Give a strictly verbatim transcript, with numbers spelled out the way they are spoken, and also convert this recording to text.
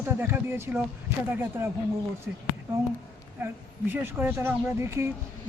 দেখা দিয়েছিল, সেটাকে তারা ভঙ্গ করছে। এবং বিশেষ করে তারা আমরা দেখি।